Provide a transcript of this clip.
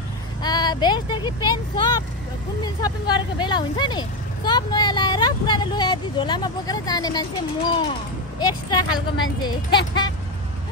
भेस्टदेखि pen सब कुन दिन सपिङ गरेको बेला हुन्छ नि, सब नयाँ लाएर पुरानो लुगा झोलामा बोकेर जाने मान्छे म, एक्स्ट्रा खालको मान्छे।